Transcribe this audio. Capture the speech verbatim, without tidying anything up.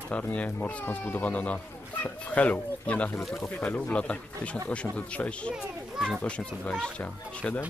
Latarnię morską zbudowano na, w Helu, nie na Helu, tylko w Helu, w latach tysiąc osiemset sześć do tysiąc osiemset dwadzieścia siedem.